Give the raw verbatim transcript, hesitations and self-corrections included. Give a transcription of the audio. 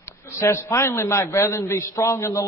It says, finally, my brethren, be strong in the